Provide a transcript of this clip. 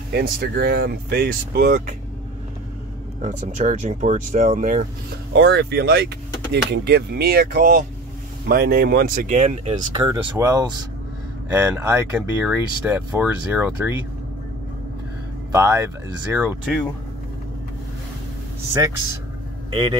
Instagram, Facebook. Got some charging ports down there. Or if you like, you can give me a call. My name, once again, is Curtis Wells, and I can be reached at 403-502-68.